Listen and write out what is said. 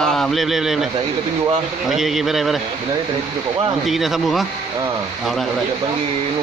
Boleh, boleh, boleh, boleh. Tak kita tunjuk ah. Okey, beres, beres. Benda ni tak tunjuk kat orang. Nanti kita sambung ah. Alright. Dia panggil.